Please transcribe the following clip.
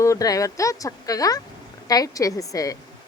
డ్రైవర్తో చక్కగా టైట్ చేసేసే.